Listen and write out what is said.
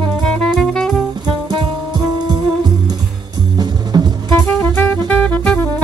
(no speech)